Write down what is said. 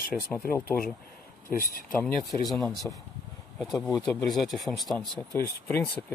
Я смотрел тоже. То есть там нет резонансов. Это будет обрезать FM-станция. То есть, в принципе,